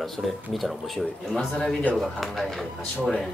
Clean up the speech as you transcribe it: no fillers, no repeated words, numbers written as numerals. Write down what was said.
それ見たら面白い。馬面ビデオが考える将来の。